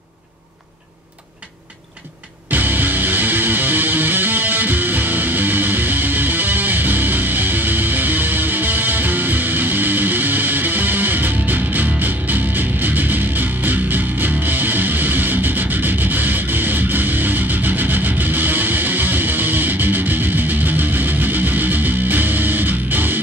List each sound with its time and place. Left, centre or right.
2.5 s music: right